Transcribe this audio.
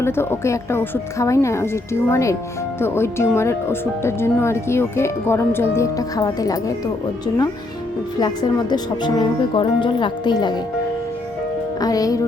তো ওকে একটা ওষুধ খাওয়াই না, ওই যে টিউমারের, তো ওই টিউমারের ওষুধটার জন্য আর কি ওকে গরম জল দিয়ে একটা খাওয়াতে লাগে। তো ওর জন্য ফ্লাক্সের মধ্যে সবসময় আমাকে গরম জল রাখতেই লাগে। আর এই।